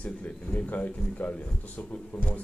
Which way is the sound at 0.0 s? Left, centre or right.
Left.